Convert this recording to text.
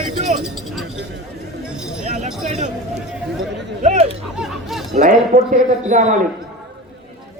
Line పూర్తిగా touch కావాలి.